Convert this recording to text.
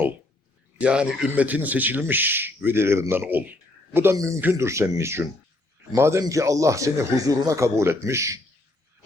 Ol. Yani ümmetin seçilmiş velilerinden ol. Bu da mümkündür senin için. Madem ki Allah seni huzuruna kabul etmiş,